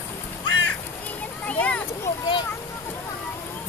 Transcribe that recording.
Hindi naman si Pogi.